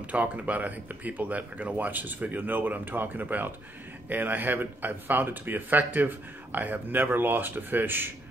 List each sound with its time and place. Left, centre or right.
0.1 s speech: right